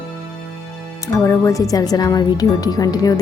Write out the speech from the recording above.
আবারও বলছি, যারা যারা আমার ভিডিওটি কন্টিনিউ।